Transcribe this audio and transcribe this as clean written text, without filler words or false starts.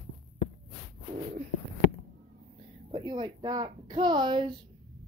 Put you like that because.